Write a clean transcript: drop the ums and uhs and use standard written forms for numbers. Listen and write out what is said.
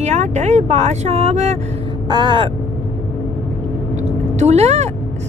ගියාට ඒ භාෂාව තුල.